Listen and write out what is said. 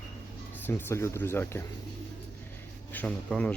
Всім салют, друзяки. Що, напевно,